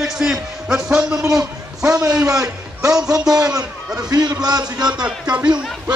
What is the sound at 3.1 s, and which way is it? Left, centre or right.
A man's voice, right.